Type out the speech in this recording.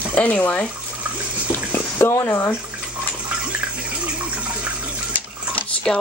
Anyway, going on.